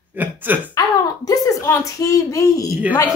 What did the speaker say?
This is on TV. Yeah. Like,